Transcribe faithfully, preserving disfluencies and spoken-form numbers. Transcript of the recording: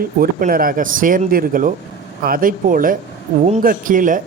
உறுப்பினராக சேர்ந்தீர்களோ அதை போல் உங்கள் கீழே.